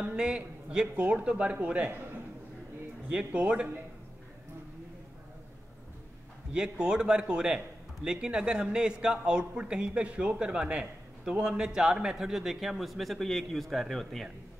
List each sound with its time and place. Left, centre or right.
0.0 s a man's voice: centre
3.3 s a man's voice: centre
6.5 s a man's voice: centre